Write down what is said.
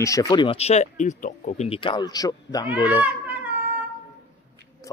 Finisce fuori, ma c'è il tocco, quindi calcio d'angolo.